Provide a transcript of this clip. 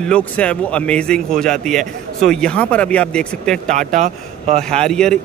Looks है वो amazing हो जाती है। सो यहाँ पर अभी आप देख सकते हैं टाटा हैरियर।